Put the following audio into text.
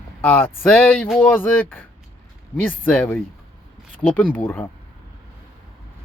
А цей возик місцевий з Клопенбурга.